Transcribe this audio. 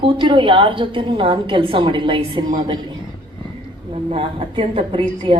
ಕೂತಿರೋ ಯಾರ ಜೊತೆನೂ ನಾನು ಕೆಲಸ ಮಾಡಿಲ್ಲ ಈ ಸಿನಿಮಾದಲ್ಲಿ. ನನ್ನ ಅತ್ಯಂತ ಪ್ರೀತಿಯ.